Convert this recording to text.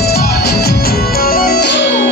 (no speech)